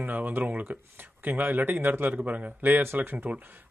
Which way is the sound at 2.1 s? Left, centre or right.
Right.